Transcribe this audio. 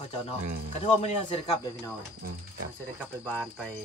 ເຈົ້າເນາະ. ກໍຖືວ່າມື້ນີ້ເຮົາຊິໄດ້ກັບເດ້ພີ່ນ້ອງ. ເຮົາຊິໄດ້ກັບໄປບ້ານ ໄປ